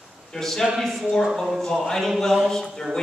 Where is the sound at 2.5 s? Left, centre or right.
Centre.